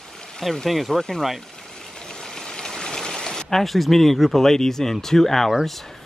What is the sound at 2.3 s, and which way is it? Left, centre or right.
Speech, left.